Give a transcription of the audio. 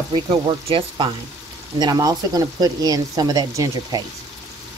Paprika worked just fine. And then I'm also going to put in some of that ginger paste.